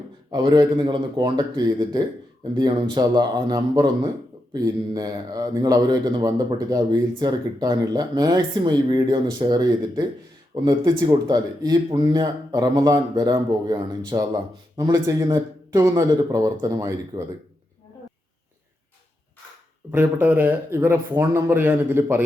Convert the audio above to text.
അവരുമായിട്ട് നിങ്ങളൊന്ന് കോണ്ടാക്ട് ചെയ്തിട്ട് എന്ത് ചെയ്യണം, ഇൻഷാ അല്ലാ ആ നമ്പറൊന്ന് പിന്നെ നിങ്ങൾ അവരുമായിട്ടൊന്ന് ബന്ധപ്പെട്ടിട്ട് ആ വീൽ ചെയർ കിട്ടാനുള്ള മാക്സിമം ഈ വീഡിയോ ഒന്ന് ഷെയർ ചെയ്തിട്ട് ഒന്ന് എത്തിച്ചു കൊടുത്താൽ ഈ പുണ്യ റമദാൻ വരാൻ പോവുകയാണ്. ഇൻഷാ അല്ലാ നമ്മൾ ചെയ്യുന്ന ഏറ്റവും നല്ലൊരു പ്രവർത്തനമായിരിക്കും അത്. പ്രിയപ്പെട്ടവരെ, ഇവരെ ഫോൺ നമ്പർ ഞാൻ ഇതിൽ പറയും.